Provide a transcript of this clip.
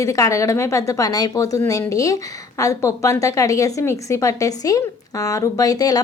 ఇది కడగడమే పెద్ద పని అయిపోతుందండి. అది పప్పు అంతా కడిగేసి మిక్సీ పట్టేసి రుబ్బు అయితే ఇలా.